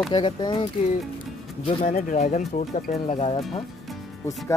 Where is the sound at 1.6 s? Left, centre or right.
Left.